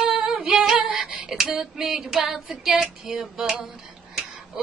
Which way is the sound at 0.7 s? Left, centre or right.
Centre.